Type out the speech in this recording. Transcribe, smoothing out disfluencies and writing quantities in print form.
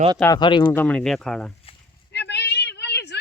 જોતા ખરી, હું તમને દેખાડા.